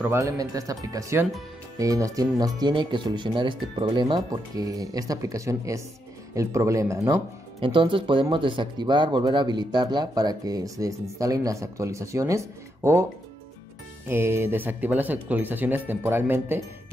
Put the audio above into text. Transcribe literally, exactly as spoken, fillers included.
Probablemente esta aplicación eh, nos tiene, nos tiene que solucionar este problema, porque esta aplicación es el problema, ¿no? Entonces podemos desactivar, volver a habilitarla para que se desinstalen las actualizaciones o eh, desactivar las actualizaciones temporalmente.